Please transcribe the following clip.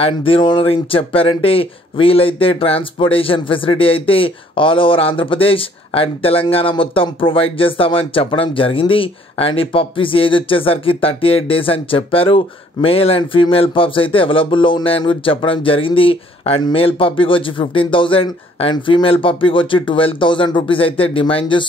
And దీని owner ఏం చెప్పారంటే వీలైతే ట్రాన్స్పోర్టేషన్ ఫెసిలిటీ అయితే all over Andhra Pradesh and Telangana మొత్తం ప్రొవైడ్ చేస్తామని చెప్పడం జరిగింది. అండ్ ఈ పప్పీస్ ఏజ్ వచ్చేసరికి 38 డేస్ అని చెప్పారు. Male and female pups అయితే అవైలబుల్లో ఉన్నాయని కూడా చెప్పడం జరిగింది. అండ్ మేల్ పప్పీకి వచ్చి 15,000 అండ్ ఫీమేల్ పప్పీకి వచ్చి 12,000 రూపీస్ అయితే డిమాండ్ చేస్తున్నారు.